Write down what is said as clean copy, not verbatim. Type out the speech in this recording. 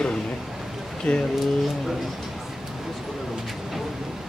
KL.